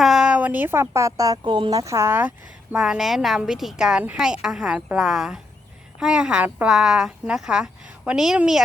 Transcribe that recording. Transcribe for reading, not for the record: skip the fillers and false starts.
ค่ะวันนี้ฟาร์มปลาตากลมนะคะ มาแนะนำวิธีการให้อาหารปลา ให้อาหารปลานะคะ วันนี้มี